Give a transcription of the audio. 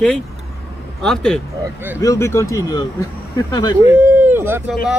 Okay? After, Okay. We'll be continue. My friend. Woo, that's a lot.